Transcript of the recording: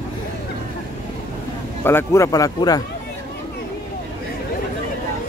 Para la cura, para la cura.